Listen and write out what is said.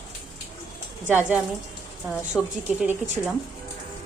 যা যা আমি সবজি কেটে রেখেছিলাম।